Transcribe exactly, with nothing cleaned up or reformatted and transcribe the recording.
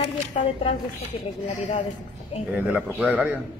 Está detrás de estas irregularidades? El de la Procuraduría Agraria.